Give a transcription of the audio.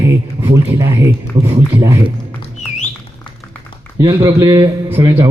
है, फूल खिला है, फूल खिला है. यानंतर आपले सगळ्यांच्या.